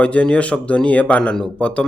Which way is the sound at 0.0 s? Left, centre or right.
Left.